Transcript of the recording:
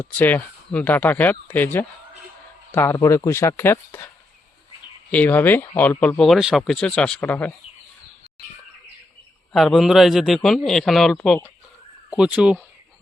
হচ্ছে ডাঁটা ক্ষেত, এই যে তারপরে পুঁইশাক ক্ষেত। এইভাবে অল্প অল্প করে সব কিছু চাষ করা হয়। আর বন্ধুরা এই যে দেখুন, এখানে অল্প কচু।